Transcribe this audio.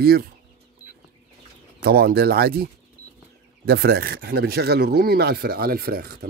كبير طبعا ده العادي، ده فراخ. إحنا بنشغل الرومي مع الفراخ على الفراخ. تمام.